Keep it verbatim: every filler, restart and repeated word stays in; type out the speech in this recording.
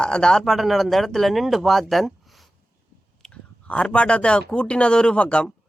அந்த ஆர்ப்பாட்டம் நடந்த இடத்துல நின்று பார்த்தேன். ஆர்ப்பாட்டத்தை கூட்டினது ஒரு பக்கம்.